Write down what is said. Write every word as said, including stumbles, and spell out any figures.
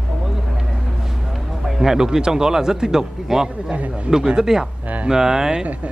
Ngại đục nhưng trong đó là rất thích đục, đúng không? Đục thì rất đẹp. Đấy.